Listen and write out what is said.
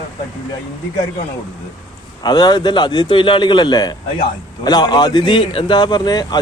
പറ്റില്ല, ഇന്ത്യക്കാർക്കാണ് കൊടുത്തത്. അത് ഇതല്ല, അതിഥി തൊഴിലാളികളല്ലേ? അല്ല, അതിഥി എന്താ പറഞ്ഞേ?